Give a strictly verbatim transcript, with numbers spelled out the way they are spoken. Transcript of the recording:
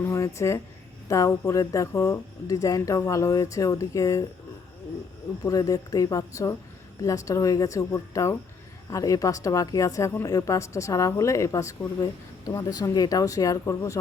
হয়েছে। তা উপরের দেখো ডিজাইনটাও ভালো হয়েছে, ওদিকে উপরে দেখতেই পাচ্ছ প্লাস্টার হয়ে গেছে উপরটাও। আর এ পাশটা বাকি আছে এখন, এ পাশটা সারা হলে এ পাশ করবে। তোমাদের সঙ্গে এটাও শেয়ার করব।